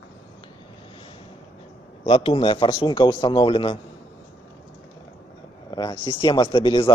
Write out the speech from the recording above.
Латунная форсунка установлена. Система стабилизации.